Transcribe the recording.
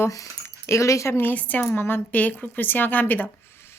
এগুলোই সব নিয়ে এসছে আমার মামা, পেয়ে খুব খুশি। আমাকে হাম্পি দাও।